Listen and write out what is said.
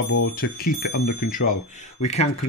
Board to keep it under control. We can